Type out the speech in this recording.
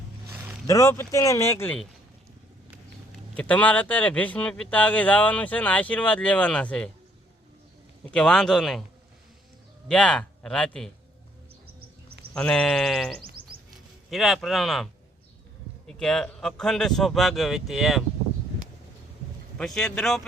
દ્રૌપદીને મેકલી કે તમારે અત્યારે ભીષ્મ પિતા આગળ જવાનું છે ને આશીર્વાદ લેવાના છે. કે વાંધો નહીં. ગયા રાતે અને તીરા પ્રણામ, કે અખંડ સૌભાગ્યવતી એમ. પછી દ્રૌપદી.